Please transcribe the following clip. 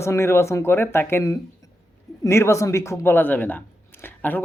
নির্বাচন করে তাকে নির্বাচন ভিক্ষুক বলা যাবে না। আসল।